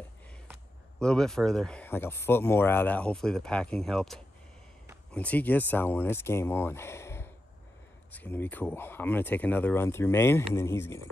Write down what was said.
A little bit further, like a foot more out of that. Hopefully the packing helped. Once he gets that one, it's game on. It's gonna be cool. I'm gonna take another run through Maine and then he's gonna